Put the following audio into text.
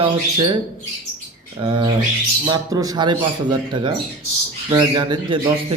হচ্ছে মাত্র 5,500 টাকা। আপনারা জানেন যে 10 থেকে